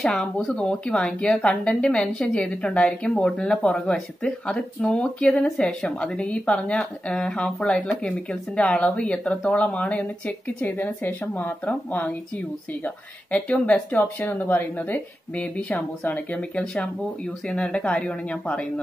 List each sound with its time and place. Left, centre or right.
0.1 s speech: centre